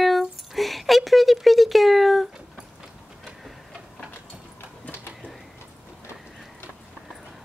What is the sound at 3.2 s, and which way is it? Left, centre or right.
Tick-tock, centre.